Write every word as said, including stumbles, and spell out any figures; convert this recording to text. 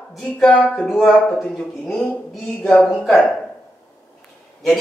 Jika kedua petunjuk ini digabungkan. Jadi